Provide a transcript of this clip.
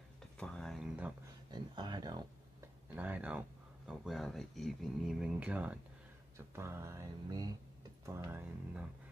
To find them, and I don't know where they even gone. To find me, to find them.